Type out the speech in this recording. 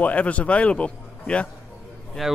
Whatever's available, yeah. Yeah.